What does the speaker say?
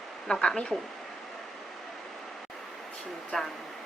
เรากะไม่ถูก ชินจัง